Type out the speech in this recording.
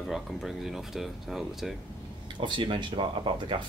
I can bring is enough to help the team. Obviously, you mentioned about the gaffer.